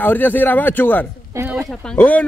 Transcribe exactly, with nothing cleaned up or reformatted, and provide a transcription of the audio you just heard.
Ahorita se graba, Chugar. Uno.